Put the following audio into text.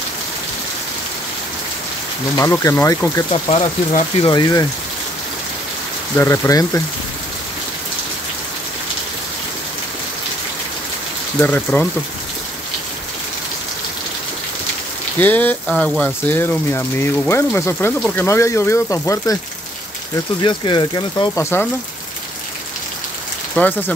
Lo malo que no hay con qué tapar así rápido ahí de repente. De repronto. Qué aguacero, mi amigo. Bueno, me sorprendo porque no había llovido tan fuerte estos días que han estado pasando. Toda esta semana.